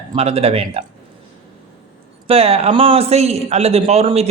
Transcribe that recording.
மறந்துட வேண்டாம். இப்போ அமாவாசை அல்லது பௌர்ணமி.